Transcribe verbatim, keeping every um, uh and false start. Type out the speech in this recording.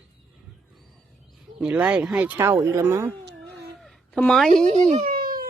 นี่ไล่ให้เช่าอีกแล้วมั้ง ทำไม?